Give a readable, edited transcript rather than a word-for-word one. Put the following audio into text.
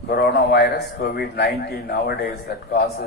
Coronavirus, COVID-19 nowadays, that causes.